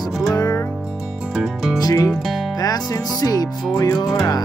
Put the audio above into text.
A blur. G, passing C before your eyes.